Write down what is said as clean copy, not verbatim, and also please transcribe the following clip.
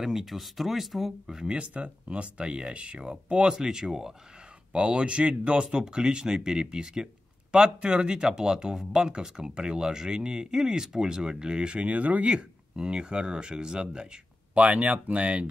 Накормить устройству вместо настоящего. После чего получить доступ к личной переписке, подтвердить оплату в банковском приложении или использовать для решения других нехороших задач. Понятное